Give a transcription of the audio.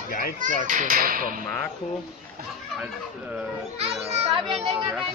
Geilste Aktion war von Marco, als der.